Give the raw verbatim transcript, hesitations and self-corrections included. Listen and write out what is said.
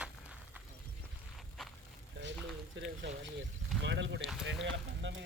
టైర్లు, insurance, one year. Model కూడా రెండు వేల పంతొమ్మిది.